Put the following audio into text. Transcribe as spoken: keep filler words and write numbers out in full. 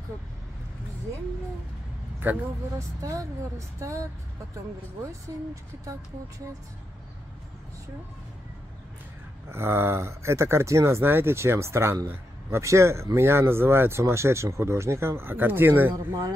В землю. Как? Оно вырастает, вырастает, потом другое семечко, так получается. Все. А, эта картина, знаете, чем странна? Вообще, меня называют сумасшедшим художником, а картины... Ну, это нормально.